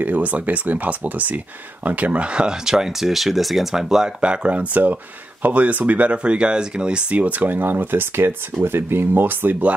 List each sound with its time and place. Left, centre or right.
0.0 s speech: right; by 4.1 s centre
4.2 s speech: right